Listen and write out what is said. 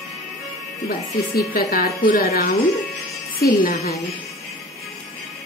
बस इसी प्रकार पूरा राउंड सिलना है।